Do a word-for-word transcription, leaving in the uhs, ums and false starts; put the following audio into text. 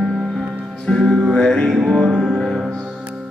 To anyone else.